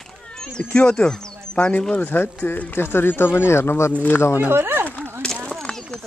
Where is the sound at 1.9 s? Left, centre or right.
Left.